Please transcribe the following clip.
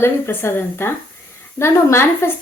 ಪಲ್ಲವಿ ಪ್ರಸಾದ್ ಅಂತ. ನಾನು ಮ್ಯಾನಿಫೆಸ್ಟ್.